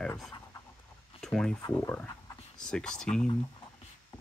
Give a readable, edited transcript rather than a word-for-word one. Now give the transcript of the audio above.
24, 16.